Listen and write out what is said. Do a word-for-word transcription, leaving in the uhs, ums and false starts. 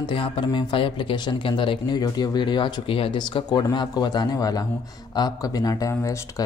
तो यहाँ पर मीमफाई एप्लीकेशन के अंदर एक new YouTube video आ चुकी है जिसका कोड मैं आपको बताने वाला हूँ। आपका बिना टाइम वेस्ट कर।